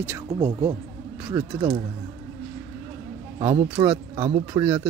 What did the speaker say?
자꾸 먹어. 풀을 뜯어 먹어요. 아무 풀이나.